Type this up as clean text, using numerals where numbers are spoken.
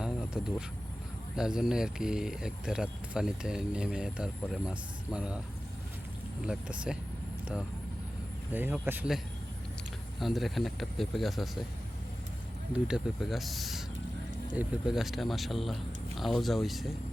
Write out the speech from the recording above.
অত দূর, তার জন্য আর কি এক রাত পানিতে নেমে তারপরে মাছ মারা লাগতেছে। তো যাই হোক, আসলে আমাদের এখানে একটা পেঁপে গাছ আছে, দুইটা পেঁপে গাছ। এই পেঁপে গাছটা মাশাল্লাহ আওজা হইছে।